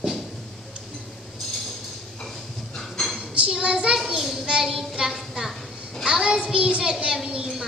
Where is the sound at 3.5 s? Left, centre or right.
Right.